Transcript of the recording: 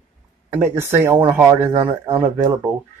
I meant to say Owen Hart is unavailable.